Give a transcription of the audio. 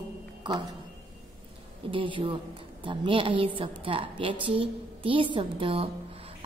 કરો. એટલે જુઓ, તમને અહીં શબ્દ આપ્યા છે, તે શબ્દ.